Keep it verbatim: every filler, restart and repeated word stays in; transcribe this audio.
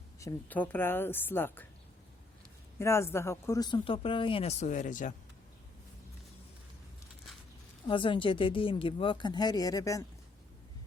Şimdi toprağı ıslak. Biraz daha kurusun toprağı, yine su vereceğim. Az önce dediğim gibi bakın her yere ben.